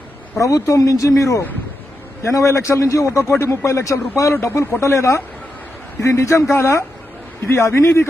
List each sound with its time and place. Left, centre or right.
0.4 s a man's voice: left